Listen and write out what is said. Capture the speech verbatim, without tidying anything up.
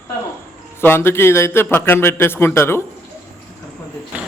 So అందుకే ఇదైతే పక్కన పెట్టేసుకుంటారు.